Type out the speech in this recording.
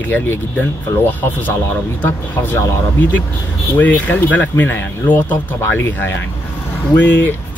غالية جدا، فاللي هو حافظ على عربيتك وحافظ على عربيتك وخلي بالك منها، يعني اللي هو طبطب عليها يعني.